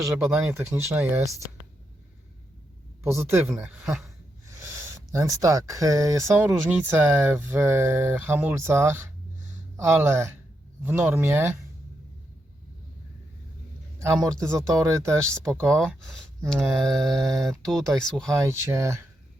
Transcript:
Że badanie techniczne jest pozytywne. Więc tak, są różnice w hamulcach, ale w normie. Amortyzatory też spoko. Tutaj słuchajcie.